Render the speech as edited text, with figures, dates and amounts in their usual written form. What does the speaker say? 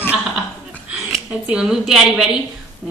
Let's see, we'll move Daddy. Ready?